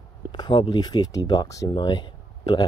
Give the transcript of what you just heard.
Probably 50 bucks in my